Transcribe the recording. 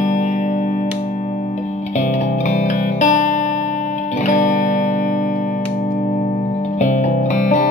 (no speech)